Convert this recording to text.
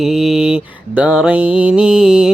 ദറൈനി.